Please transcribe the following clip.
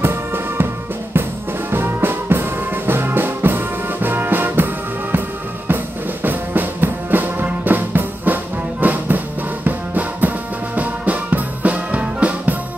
(no speech)